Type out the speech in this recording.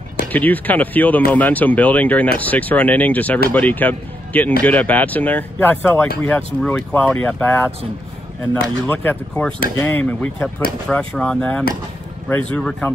Could you kind of feel the momentum building during that 6-run inning? Just everybody kept getting good at bats in there? Yeah, I felt like we had some really quality at bats, and you look at the course of the game, and we kept putting pressure on them. Ray Zuber comes